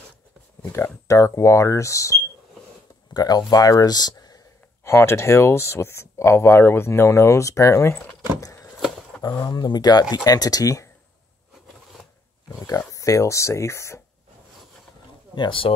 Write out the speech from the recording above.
We got Dark Waters. We got Elvira's Haunted Hills with Elvira with no nose, apparently. Then we got The Entity. Then we got Fail Safe. Yeah, so.